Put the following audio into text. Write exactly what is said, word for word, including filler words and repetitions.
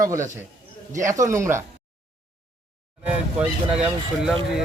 বলেছে যে এত নোংরা। মানে কয়েকদিন আগে আমি শুনলাম যে।